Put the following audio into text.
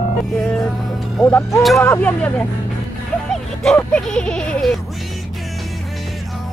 미안, 미안, 미안. 뚝배기, 뚝배기.